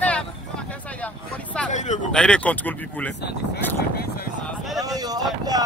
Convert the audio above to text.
Na yu de kɔntrol pipul, ɛ?